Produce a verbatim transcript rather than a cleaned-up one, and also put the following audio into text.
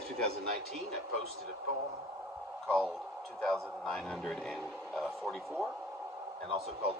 twenty nineteen, I posted a poem called two thousand nine hundred forty-four and also called.